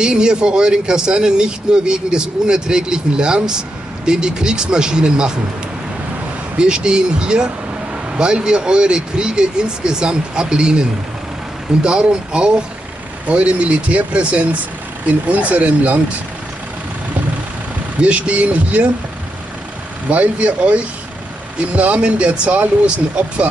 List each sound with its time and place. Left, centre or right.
0.0 s speech: right
6.6 s speech: right
18.0 s speech: right
20.1 s speech: right